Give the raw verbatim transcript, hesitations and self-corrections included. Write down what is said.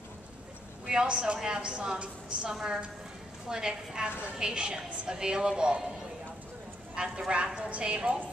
We also have some summer clinic applications available at the raffle table.